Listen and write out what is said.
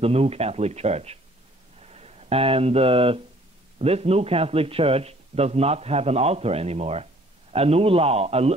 The new Catholic Church. And this new Catholic Church does not have an altar anymore. A new law,